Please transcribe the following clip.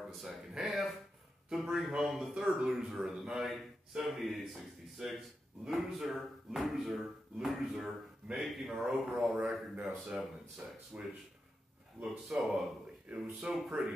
In the second half to bring home the third loser of the night, 78-66. Loser, loser, loser, making our overall record now 7-6, which looks so ugly. It was so pretty.